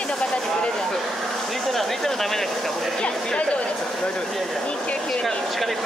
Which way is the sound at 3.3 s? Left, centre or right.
Left.